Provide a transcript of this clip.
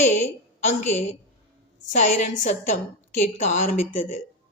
அங்கே சைரன் சத்தம் கேட்க ஆரம்பித்தது.